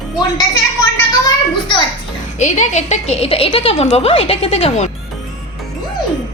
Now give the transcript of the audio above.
কোনটা ছেড়ে কোনটা খাবো আমি বুঝতে পারছি না। এই দেখ একটা, এটা এটা কেমন বাবা? এটা খেতে কেমন? হুম।